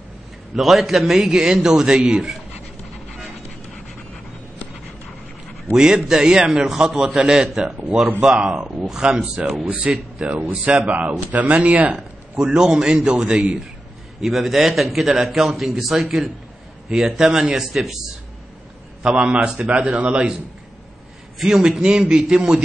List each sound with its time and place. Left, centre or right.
0.6 s a man's voice: centre
6.0 s a man's voice: centre; by 12.0 s right
12.4 s a man's voice: centre
14.2 s a man's voice: centre
19.0 s a man's voice: centre
21.4 s a man's voice: centre